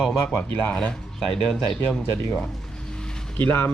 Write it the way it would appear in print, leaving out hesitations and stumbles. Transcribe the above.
มากกว่ากีฬานะใส่เดินใส่เที่ยวมันจะดีกว่า กีฬา